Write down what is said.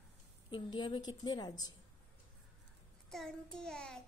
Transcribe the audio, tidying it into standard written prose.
India में कितने राज्य हैं? 28.